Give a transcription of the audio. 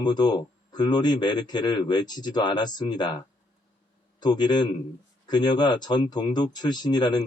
아무도 글로리 메르켈을 외치지도 않았습니다. 독일은 그녀가 전 동독 출신이라는